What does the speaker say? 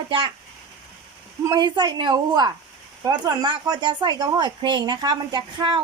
จะ ไม่ใส่เนื้อวัวเพราะส่วนมากเขาจะใส่กับหอยเครงนะคะ มันจะข้าว